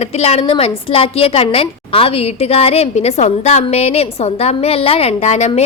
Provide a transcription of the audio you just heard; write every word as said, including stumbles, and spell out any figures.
ത്തിലാണെന്ന് മനസ്സിലാക്കിയ കണ്ണൻ ആ വീട്ടുകാരെയും പിന്നെ സ്വന്തം അമ്മേനെയും, സ്വന്തം അമ്മയല്ല രണ്ടാനമ്മ.